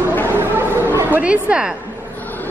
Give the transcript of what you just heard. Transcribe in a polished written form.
What is that?